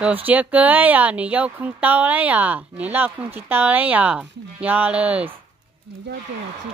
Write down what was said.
Rồi xe cưới à,你要空刀嘞呀，你老空起刀嘞呀，要了。你要这。